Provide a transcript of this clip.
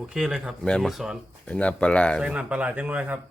อเคเลยครับ แม่นบ่ ที่สอน เป็นน้ำปลาร้า ใส่น้ำปลาร้าจังหน่อยครับ